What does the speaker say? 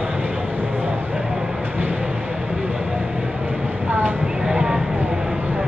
We're at the